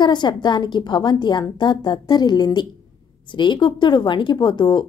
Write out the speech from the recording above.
శబ్దానికి భవంతి అంతా దత్తరిల్లింది. శ్రీగుప్తుడు వణికిపోతూ.